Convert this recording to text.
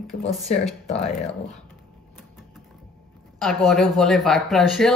Que eu vou acertar ela. Agora eu vou levar para